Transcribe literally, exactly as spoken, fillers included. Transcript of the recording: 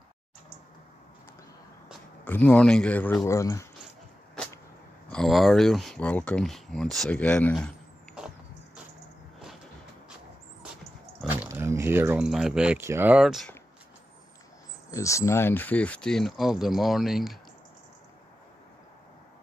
Good morning, everyone. How are you? Welcome once again. Well, I'm here on my backyard. It's nine fifteen of the morning.